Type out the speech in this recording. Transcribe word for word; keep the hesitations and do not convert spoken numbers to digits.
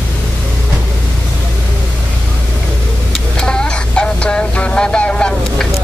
Please enter your mobile number.